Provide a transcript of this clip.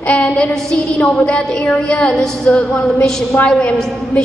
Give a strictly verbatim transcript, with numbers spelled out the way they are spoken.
And interceding over that area. And this is a, one of the mission, Y WAM.